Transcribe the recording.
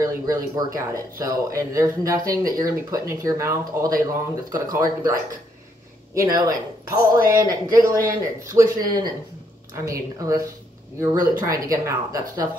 Really, really work at it. So, and there's nothing that you're going to be putting into your mouth all day long that's going to cause you to be like, you know, and pawing and jiggling and swishing and, I mean, unless you're really trying to get them out. That stuff.